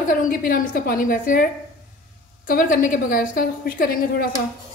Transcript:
करूँगी, फिर हम इसका पानी वैसे कवर करने के बगैर इसका खुश करेंगे थोड़ा सा।